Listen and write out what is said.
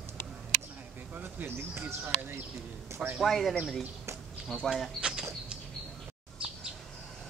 Này, phải có cái thuyền đứng kia xoay đây thì quay ra đây mà gì? Ngồi quay ra.